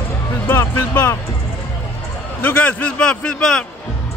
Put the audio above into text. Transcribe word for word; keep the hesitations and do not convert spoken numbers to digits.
Fist bump, fist bump. Lucas, fist bump, fist bump.